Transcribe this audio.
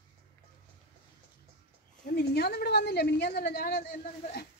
മിനിഞ്ഞാന്ന് ഇവിടെ വന്നില്ലേ? മിനിഞ്ഞാന്നല്ല ഞാൻ എന്നാ നിങ്ങൾ.